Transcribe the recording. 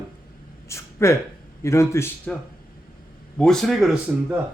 축배 이런 뜻이죠. 모습이 그렇습니다.